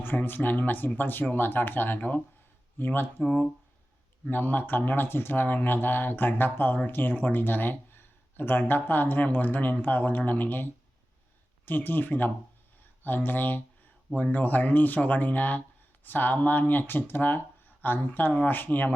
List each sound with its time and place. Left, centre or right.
0.0 s speech: left
2.7 s speech: left
4.3 s speech: left